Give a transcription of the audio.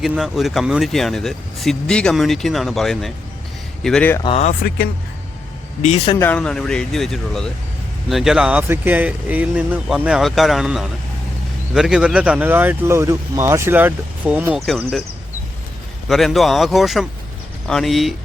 ഒരു കമ്മ്യൂണിറ്റിയാണിത്. സിദ്ധി കമ്മ്യൂണിറ്റി എന്നാണ് പറയുന്നത്. ഇവർ ആഫ്രിക്കൻ ഡീസന്റ് ആണെന്നാണ് ഇവിടെ എഴുതി വെച്ചിട്ടുള്ളത്. എന്ന് വെച്ചാൽ ആഫ്രിക്കയിൽ നിന്ന് വന്ന ആൾക്കാരാണെന്നാണ്. ഇവർക്ക് ഇവരുടെ തനതായിട്ടുള്ള ഒരു മാർഷൽ ആർട്ട് ഫോമും ഒക്കെ ഉണ്ട്. ഇവരുടെ എന്തോ ആഘോഷം ആണ് ഈ.